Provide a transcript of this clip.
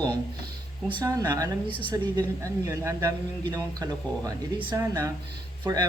Kung sana alam niyo sa sarili niyo na ang dami niyong ginawang kalokohan, edi sana forever.